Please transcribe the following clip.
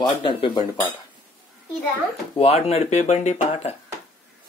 వాడు నడిపే బండి పాట. ఇదా? వాడు నడిపే బండి పాట.